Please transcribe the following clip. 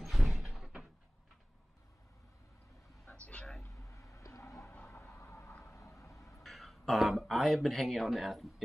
Not too bad. I have been hanging out in